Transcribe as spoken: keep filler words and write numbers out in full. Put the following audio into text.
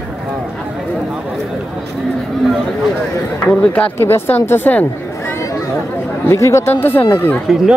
পূর্বে কাঠ কি ব্যস্ত আনতেছেন, বিক্রি করতে আনতেছেন নাকি?